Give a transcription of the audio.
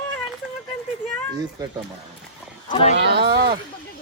Handsome ಕಾಣ್ತಿದ್ಯಾ? ಈ skirt ಅಮ್ಮ.